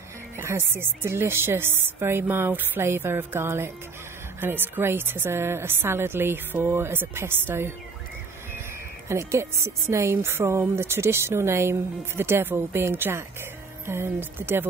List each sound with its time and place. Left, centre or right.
0.4 s a woman's voice: centre
9.1 s a woman's voice: centre